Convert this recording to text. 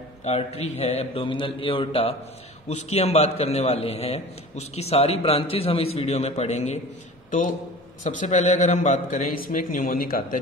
Artery है abdominal aorta, उसकी हम बात करने वाले हैं। उसकी सारी ब्रांचेज हम इस वीडियो में पढ़ेंगे। तो सबसे पहले अगर हम बात करें, इसमें एक न्यूमोनिक आता है।